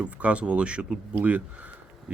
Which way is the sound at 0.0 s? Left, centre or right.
Centre.